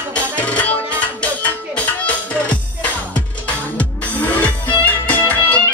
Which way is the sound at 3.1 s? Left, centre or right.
Centre.